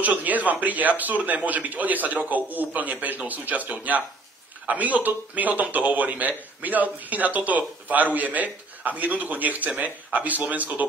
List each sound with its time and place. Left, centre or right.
0.0 s speech: right